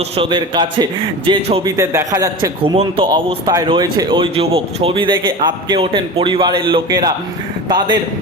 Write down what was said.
সদস্যদের কাছে। যে ছবিতে দেখা যাচ্ছে ঘুমন্ত অবস্থায় রয়েছে ওই যুবক। ছবি দেখে আটকে ওঠেন পরিবারের লোকেরা। তাদের।